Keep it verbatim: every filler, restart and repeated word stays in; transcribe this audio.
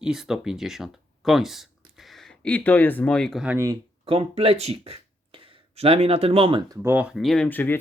I sto pięćdziesiąt coins. I to jest, moi kochani, komplecik. Przynajmniej na ten moment, bo nie wiem, czy wiecie,